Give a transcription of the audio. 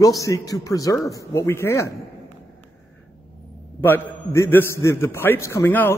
We'll seek to preserve what we can. But the pipes coming out.